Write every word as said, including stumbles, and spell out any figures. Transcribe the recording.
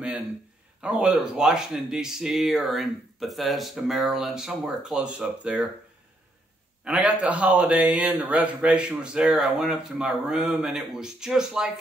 In, I don't know whether it was Washington, D C or in Bethesda, Maryland, somewhere close up there. And I got the Holiday Inn, the reservation was there. I went up to my room, and it was just like